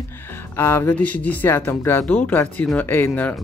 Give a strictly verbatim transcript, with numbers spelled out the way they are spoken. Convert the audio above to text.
А в две тысячи десятом году картину Эйнар.